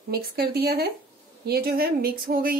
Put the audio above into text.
Mix कर दिया है। ये जो है मिक्स हो गई।